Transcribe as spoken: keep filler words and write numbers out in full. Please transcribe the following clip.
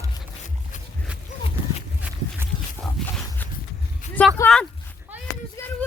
Saklan. Hayır, rüzgarı.